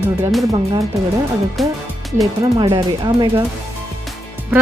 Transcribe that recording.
ನೋಡ್ರಿ. ಅಂದ್ರೆ ಬಂಗಾರ ತಗಡು ಅದಕ್ಕೆ ಲೇಪನ ಮಾಡ್ಯಾರ್ರಿ. ಆಮ್ಯಾಗ.